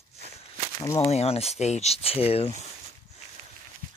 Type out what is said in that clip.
I'm only on a stage 2.